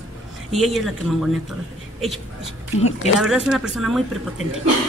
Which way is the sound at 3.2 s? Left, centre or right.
Centre.